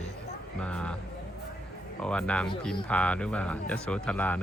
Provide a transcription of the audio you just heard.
มา เพราะว่านางพิมพาหรือว่ายโสธรา